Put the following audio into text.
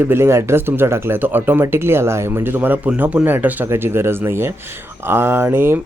Billing address तुमचा टाकला आहे तो ऑटोमॅटिकली आला आहे, म्हणजे तुम्हाला पुन्हा पुन्हा ॲड्रेस टाकायची गरज नाही आहे. आणि